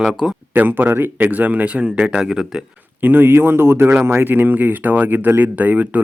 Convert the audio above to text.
Temporary examination date ಆಗಿರುತ್ತೆ. ಇನ್ನು ಈ ಒಂದು ಹುದ್ದೆಗಳ ಮಾಹಿತಿ ನಿಮಗೆ ಇಷ್ಟವಾಗಿದ್ದಲ್ಲಿ ದಯವಿಟ್ಟು.